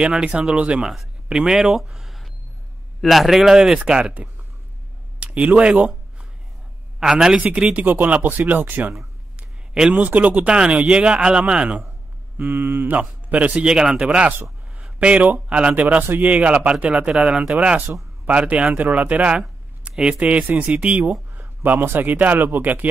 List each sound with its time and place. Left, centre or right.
0.2 s speech: right
0.8 s speech: centre
1.8 s a sound: centre
3.0 s speech: centre
5.2 s speech: right
7.0 s speech: centre
7.7 s speech: right
8.9 s a sound: centre
10.0 s speech: right
12.5 s speech: right
13.7 s speech: centre
14.0 s a man's voice: right
21.6 s speech: right